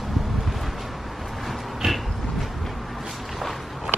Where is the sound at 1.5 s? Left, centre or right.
Centre.